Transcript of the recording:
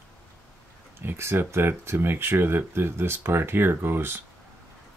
Except that to make sure that this part here goes.